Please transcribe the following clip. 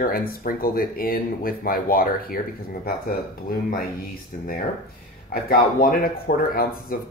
And sprinkled it in with my water here because I'm about to bloom my yeast in there. I've got 1 1/4 ounces of